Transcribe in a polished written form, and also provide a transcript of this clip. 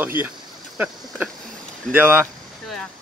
去啊，你对吗？对啊。